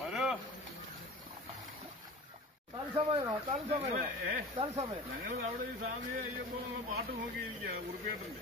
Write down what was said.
തത്സമയം. ഞങ്ങൾ അവിടെ ഈ സ്വാമിയെ അയ്യപ്പ പാട്ട് നോക്കിയിരിക്കുക കുറുപ്പേട്ടന്റെ.